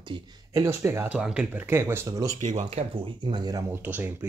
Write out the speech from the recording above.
E le ho spiegato anche il perché, questo ve lo spiego anche a voi in maniera molto semplice.